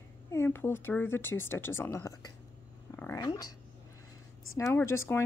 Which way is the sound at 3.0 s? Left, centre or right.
Centre.